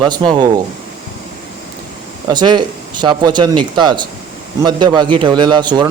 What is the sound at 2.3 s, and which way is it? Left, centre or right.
A man's voice, centre.